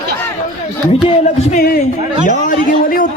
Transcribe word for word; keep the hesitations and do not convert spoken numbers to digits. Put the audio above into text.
ವಿಜಯಲಕ್ಷ್ಮಿ ಯಾರಿಗೆ ಒಲಿಯುತ್ತಾರೆ?